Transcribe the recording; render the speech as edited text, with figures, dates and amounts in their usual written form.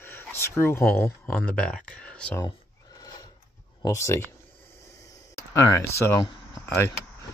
screw hole on the back. So we'll see. Alright, so I